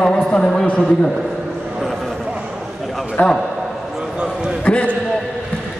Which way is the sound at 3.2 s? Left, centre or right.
Left.